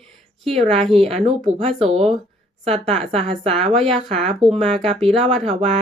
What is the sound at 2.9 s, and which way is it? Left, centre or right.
A woman's voice, right.